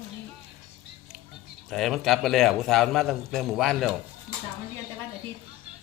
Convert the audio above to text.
แต่มันกลับไปแล้วผู้สาวมันมาตั้งแต่หมู่บ้านแล้ว สาวมันเรียนแต่วันอาทิตย์